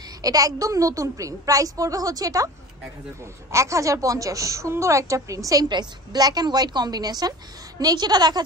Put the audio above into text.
এটা একদম নতুন প্রিন্ট। প্রাইস পড়বে হচ্ছে এটা 1050। 1050। সুন্দর একটা print, same price, black and white combination. Next যেটা দেখা।